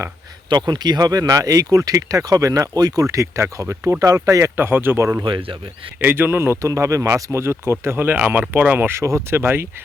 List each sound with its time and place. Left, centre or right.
0.5 s speech: right
4.5 s speech: right
6.6 s speech: right
8.9 s speech: right
9.3 s speech: right